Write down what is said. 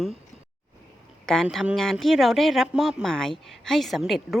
การทำงานที่เราได้รับมอบหมายให้สำเร็จ